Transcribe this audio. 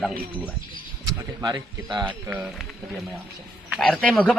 Ibu. Oke, mari kita ke kediamannya langsung. Pak RT, monggo.